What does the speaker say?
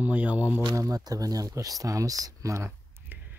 Yomon bo'lganmi, tibini ham ko'rsatamiz. Mana.